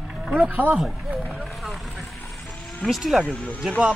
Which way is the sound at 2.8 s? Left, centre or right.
Centre.